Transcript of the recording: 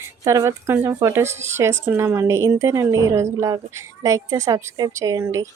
తర్వాత కొంచెం ఫొటోస్ చేసుకున్నామండి. ఇంతేనండి ఈరోజు వ్లాగ్. లైక్ చేసి సబ్స్క్రైబ్ చేయండి.